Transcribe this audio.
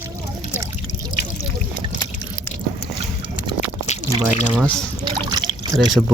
বাইলা মাছ আর এসব।